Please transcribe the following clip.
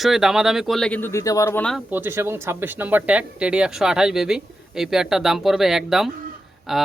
অবশ্যই দামাদামি করলে কিন্তু দিতে পারবো না। 25 এবং 26 নম্বর tag, teddy 128 baby, এই পেয়ারটার দাম পড়বে একদম।